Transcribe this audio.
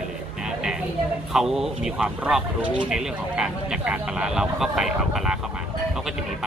เลยนะแต่เขามีความรอบรู้ในเรื่องของการจัดการปลาร้าเราก็ไปเอาปลาร้าเข้ามาเขาก็จะมีปลา